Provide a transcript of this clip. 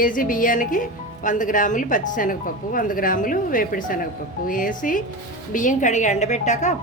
KG బియ్యానికి 100 గ్రాములు పచ్చిశనగపప్పు, 100 గ్రాములు వేపిడి శనగపప్పు వేసి బియ్యం కడిగి ఎండబెట్టాక.